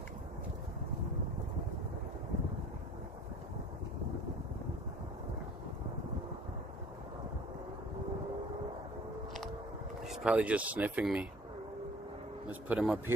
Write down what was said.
He's probably just sniffing me. Let's put him up here.